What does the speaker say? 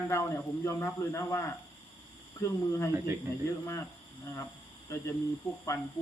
เราเนี่ยผมยอมรับเลยนะว่า เครื่องมือไฮเทคเนี่ยเยอะมากนะครับ ก็จะมีพวกปั่น